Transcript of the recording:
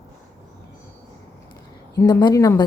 இந்த மாதிரி நம்ம